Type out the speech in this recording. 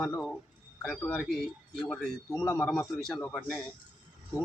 Collector గారికి ఈ ఒకటి తూముల మరమ్మతుల విషయంలో ఒకటినే.